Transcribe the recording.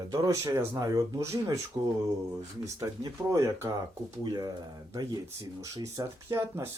Дорожче я знаю одну жіночку з міста Дніпро, яка купує, дає ціну 65 на.